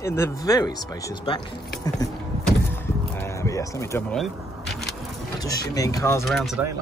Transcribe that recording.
In the very spacious back. But yes, let me jump on in. Just shimmying cars around today.